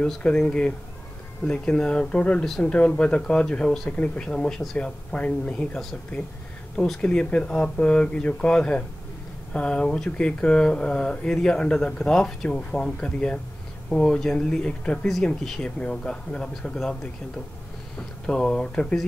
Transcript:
Use करेंगे, लेकिन total distance travel by the car जो है वो second equation of motion से आप फाइंड नहीं कर सकते। तो उसके लिए फिर आप की जो कार है वो चूँकि एक area under the graph जो फॉर्म कर रही है वो जनरली एक ट्रेपेजियम की शेप में होगा। अगर आप इसका ग्राफ देखें तो ट्रेपेजियम।